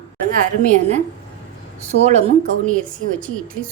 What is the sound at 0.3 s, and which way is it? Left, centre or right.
A woman's voice, right.